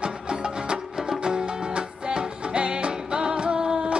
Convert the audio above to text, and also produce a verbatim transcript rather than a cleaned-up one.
I said, hey boy.